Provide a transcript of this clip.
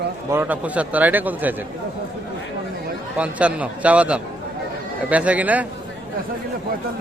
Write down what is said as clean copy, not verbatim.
বড়টা 75। এটা কত চাইছেন? 55 চাওয়া দাম। বেচা কিনা?